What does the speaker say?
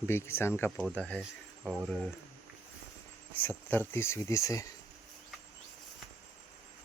बे किसान का पौधा है और 70-30 विधि से।